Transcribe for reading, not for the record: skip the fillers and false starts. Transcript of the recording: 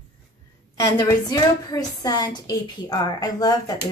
And there was 0% APR. I love that.